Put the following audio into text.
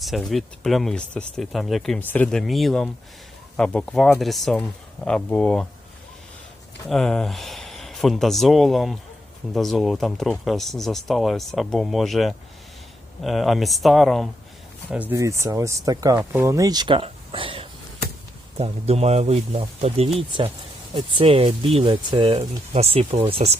Від плямистості, там якимсь ридомілом, або квадрісом, або фундазолом. Фундазолу там трохи зосталось, або може амістаром. Ось дивіться, ось така полуничка. Так, думаю, видно. Подивіться, це біле, це насипалося з